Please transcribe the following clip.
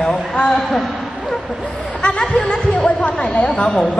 เออ อ่ะนัททิวนัททิวอวยพรหน่อยแล้ว ครับผม。